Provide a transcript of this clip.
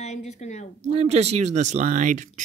I'm just using the slide.